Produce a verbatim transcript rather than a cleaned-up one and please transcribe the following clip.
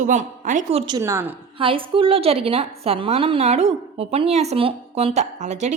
శుభం అని కూర్చున్నాను. హైస్కూల్లో జరిగిన సన్మానం నాడు ఉపన్యాసము కొంత అలజడి.